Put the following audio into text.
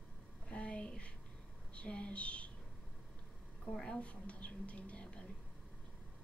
5, 6. Ik hoor 11 Fanta's meteen te hebben.